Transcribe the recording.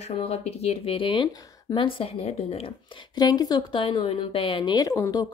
Yaşamağa bir yer verin, mən səhnəyə dönərəm. Firəngiz Oqtayın oyununu bəyənir, onda.